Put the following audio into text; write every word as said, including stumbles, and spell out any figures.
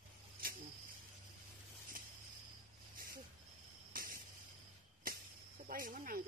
สบายอย่างมันนั่ง